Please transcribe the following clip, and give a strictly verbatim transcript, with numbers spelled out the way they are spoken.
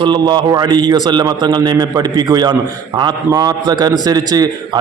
സല്ലല്ലാഹു അലൈഹി വസല്ലമ തങ്ങൾ നമ്മെ പഠിപ്പിക്കുകയാണ്. ആത്മാർത്ഥതക്കനുസരിച്ച്.